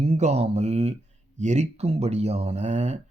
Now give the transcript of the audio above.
நீங்காமல் எரிக்கும்படியான.